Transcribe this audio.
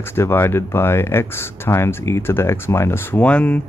Divided by x times e to the x minus 1.